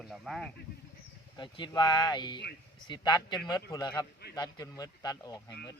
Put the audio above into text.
แล้วมั้ง ก็คิดว่าไอ้สิตัดจนหมดพุ่นละครับ ตัดจนหมดตัดออกให้หมด